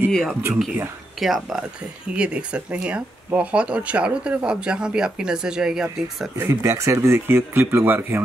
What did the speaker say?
ये आप देखिए, क्या बात है, ये देख सकते हैं आप बहुत। और चारों तरफ आप जहाँ भी आपकी नजर जाएगी आप देख सकते हैं। इसकी बैक साइड भी देखिए, क्लिप लगवा रखे हैं।